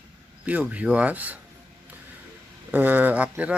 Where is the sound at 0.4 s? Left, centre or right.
Centre.